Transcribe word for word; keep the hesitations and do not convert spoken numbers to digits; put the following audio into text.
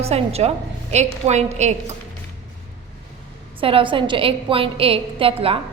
संच एक पॉईंट एक, सराव संच एक पॉईंट एक, त्यातला.